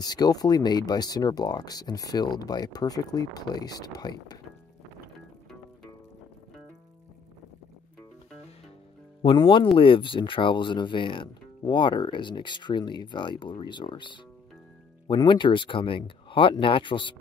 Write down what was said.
Skillfully made by cinderblocks and filled by a perfectly placed pipe. When one lives and travels in a van, water is an extremely valuable resource. When winter is coming, hot natural